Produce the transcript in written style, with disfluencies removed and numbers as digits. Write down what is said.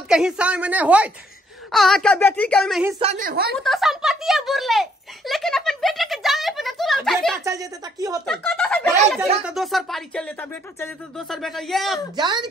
के हिस्सा में नहीं होइत, अहाँ के बेटी के में हिस्सा नहीं होइत। वो तो संपत्ति है बुरले, लेकिन अपन बेटा के जामे पर तुरल बेटा चल जेते त की होतै? कतऽ से बेटा चल जेते दोसर पारी चल जेता, बेटा चल जेते दोसर बेटा। ये जान।